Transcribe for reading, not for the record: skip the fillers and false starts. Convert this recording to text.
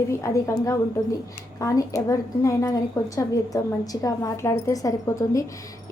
అధికంగా ఉంటుంది. కానీ ఎవరినైనా కానీ కొంచెం వీరితో మంచిగా మాట్లాడితే సరిపోతుంది.